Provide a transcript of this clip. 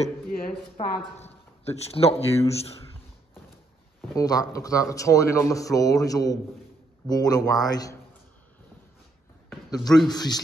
Yeah, it's bad. That's not used. All that, look at that, the tiling on the floor is all worn away. The roof is